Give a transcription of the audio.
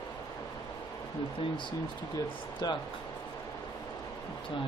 The thing seems to get stuck at times.